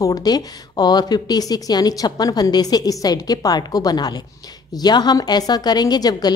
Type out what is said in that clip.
छोड़ दें और 56 यानी 56 फंदे से इस साइड के पार्ट को बना लें। या हम ऐसा करेंगे, जब गले